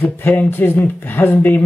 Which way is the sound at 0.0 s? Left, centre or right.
Left.